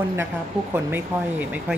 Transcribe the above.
นะคะผู้คนไม่ค่อย